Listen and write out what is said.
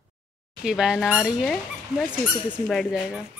की वैन आ रही है, बस यूसुफ इसमें बैठ जाएगा।